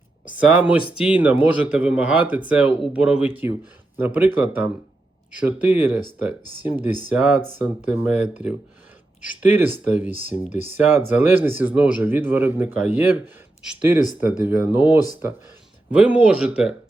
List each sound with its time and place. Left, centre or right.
0.6 s a man's voice: centre
16.0 s speech: centre